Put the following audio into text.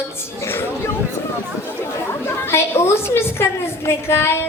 Хай усмішка не зникає.